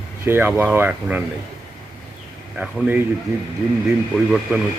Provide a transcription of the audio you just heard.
সেই আবহাওয়া এখন আর নেই। এখন এই যে দিন দিন পরিবর্তন হচ্ছে।